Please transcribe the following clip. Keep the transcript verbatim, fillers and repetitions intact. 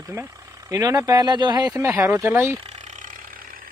में इन्होंने पहले जो है इसमें हैरो चलाई।